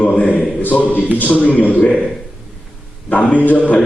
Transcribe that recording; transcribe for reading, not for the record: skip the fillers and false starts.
위원회에서 이제 2006년도에 남민전 관련.